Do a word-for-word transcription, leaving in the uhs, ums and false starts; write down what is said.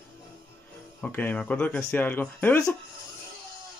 Ok, me acuerdo que hacía algo. ¡Eh!